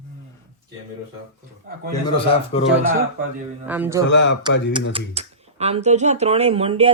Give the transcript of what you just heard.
કેમેરો સાફ કરો. આ કોઈને કેમેરો સાફ કરો. સલાહ આપવા જેવી નથી. આમ જો. સલાહ આપવા જેવી નથી. આમ તો જો, આ ત્રણેય મંડ્યા.